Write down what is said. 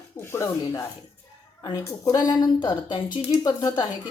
उकडवलेलं आहे. आणि उकडवल्यानंतर त्यांची जी पद्धत आहे की.